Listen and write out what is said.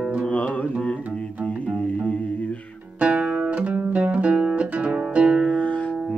Naledir.